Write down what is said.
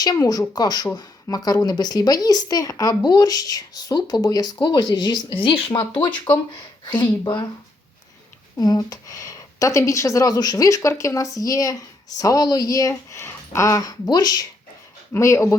Ще можу кашу, макарони без хліба їсти, а борщ, суп обов'язково зі шматочком хліба. От. Та тим більше зразу ж вишкварки в нас є, сало є, а борщ ми обов'язково.